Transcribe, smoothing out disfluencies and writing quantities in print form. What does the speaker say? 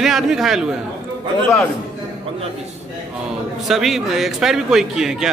कितने आदमी घायल हुए हैं? 14 आदमी। और सभी एक्सपायर भी कोई किए हैं क्या?